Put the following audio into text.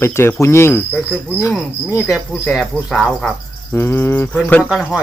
ไปเจอผู้หญิง ไปซื้อผู้หญิงมีแต่ผู้แสบผู้สาวครับ อืม เพิ่นพากันห้อย